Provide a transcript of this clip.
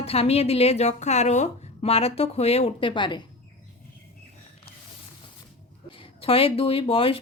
থামিয়ে দিলে যক্ষ্মা আরও মারাত্মক হয়ে উঠতে পারে। 6-2 বয়স।